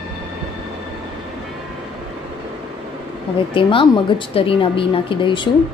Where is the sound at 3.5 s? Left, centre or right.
Centre.